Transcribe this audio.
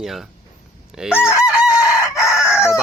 Niya, eh, baba.